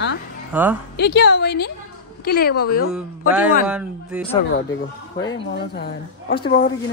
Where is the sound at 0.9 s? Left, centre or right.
Left.